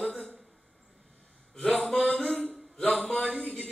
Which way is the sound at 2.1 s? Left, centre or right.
Centre.